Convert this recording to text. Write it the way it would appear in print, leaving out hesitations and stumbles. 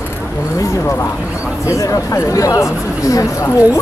我们一起说吧，别在这看人家，我们自己。我。